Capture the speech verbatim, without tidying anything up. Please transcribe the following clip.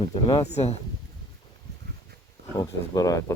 Вентиляція. Хлопці збирають.